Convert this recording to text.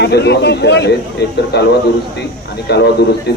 इथे दोन विषय आहेत, एक तर कालवा दुरुस्ती आणि कालवा दुरुस्ती.